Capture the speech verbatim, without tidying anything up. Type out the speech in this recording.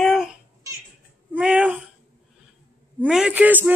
Meow. Meow. Merry Christmas.